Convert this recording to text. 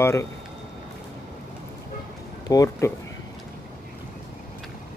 Port.